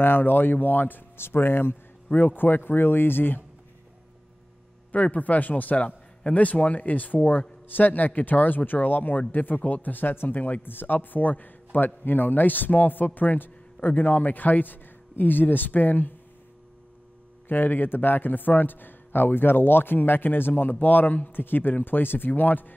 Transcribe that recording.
Around all you want, spray them real quick, real easy. Very professional setup. And this one is for set neck guitars, which are a lot more difficult to set something like this up for, but you know, nice small footprint, ergonomic height, easy to spin, okay, to get the back and the front. We've got a locking mechanism on the bottom to keep it in place if you want.